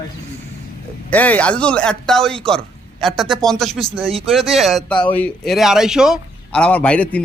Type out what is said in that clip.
এই আজিজুল, একটা ওই কর, একটাতে 50 পিস ই করে দিয়ে, তা ওই এরে 250 আর আমার বাইরে 3।